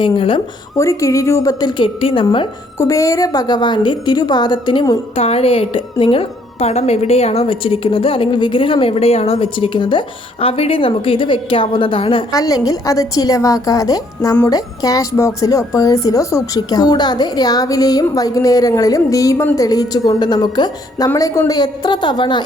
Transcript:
ങ്ങളും ഒരു കിഴിരൂപത്തിൽ കെട്ടി നമ്മൾ കുബേര ഭഗവാന്റെ തിരുപാദത്തിന് താഴെയായിട്ട് നിങ്ങൾ പടം എവിടെയാണോ വെച്ചിരിക്കുന്നത് അല്ലെങ്കിൽ വിഗ്രഹം എവിടെയാണോ വെച്ചിരിക്കുന്നത് അവിടെ നമുക്ക് ഇത് വെക്കാവുന്നതാണ്. അല്ലെങ്കിൽ അത് ചിലവാക്കാതെ നമ്മുടെ ക്യാഷ് ബോക്സിലോ പേഴ്സിലോ സൂക്ഷിക്കാം. കൂടാതെ രാവിലെയും വൈകുന്നേരങ്ങളിലും ദീപം തെളിയിച്ചുകൊണ്ട് നമുക്ക് നമ്മളെ കൊണ്ട് എത്ര തവണ